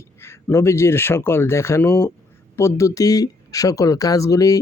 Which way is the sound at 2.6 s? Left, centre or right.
Left.